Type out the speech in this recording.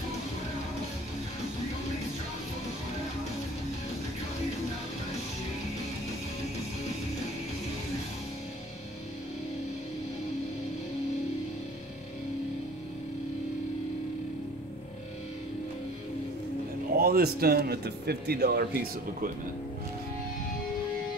And all this done with the $50 piece of equipment.